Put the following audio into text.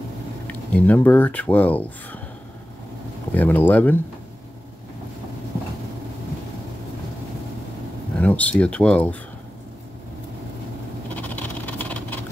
A number 12. We have an 11. I don't see a 12.